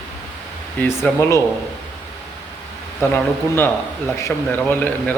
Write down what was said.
ఈ శ్రమలో తను అనుకున్న లక్ష్యం.